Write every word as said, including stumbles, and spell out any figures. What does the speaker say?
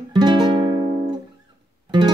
(no speech)